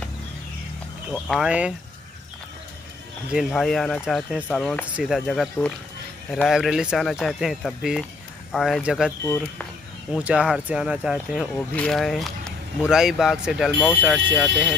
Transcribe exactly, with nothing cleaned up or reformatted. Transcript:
तो आए जिन भाई आना चाहते हैं सालवन से सीधा जगतपुर, रायबरेली से आना चाहते हैं तब भी आए जगतपुर, ऊंचाहार से आना चाहते हैं वो भी आए, मुराई बाग से डलमऊ साइड से आते हैं।